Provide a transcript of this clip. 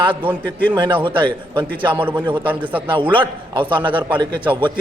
आज 2 ते 3 महिना होत आहे, पण तिची अंमलबजावणी होताना दिसत नाही. उलट औसा नगरपालिकेच्या वतीने.